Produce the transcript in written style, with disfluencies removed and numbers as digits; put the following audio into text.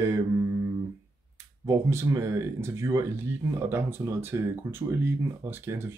Hvor hun ligesom interviewer eliten, og der er hun så nået til kultureliten og skal interviewe.